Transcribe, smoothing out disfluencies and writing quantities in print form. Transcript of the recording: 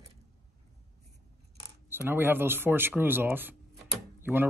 So now we have those four screws off. You want to